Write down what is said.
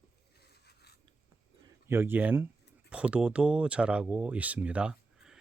여기엔 포도도 자라고 있습니다.